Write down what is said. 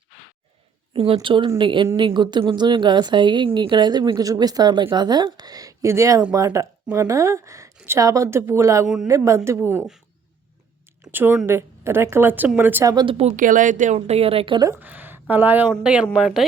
ఇంకో చూడండి ఎన్ని గుత్తు గుత్తుగా కాసాయి. ఇక్కడైతే మీకు చూపిస్తాను కదా, ఇదే అన్నమాట మన చామంతి పువ్వు లాగా ఉండే బంతి పువ్వు. చూడండి రెక్కలు వచ్చి మన చామంతి పువ్వుకి ఎలా అయితే ఉంటాయో రెక్కలు అలాగా ఉంటాయి అన్నమాట.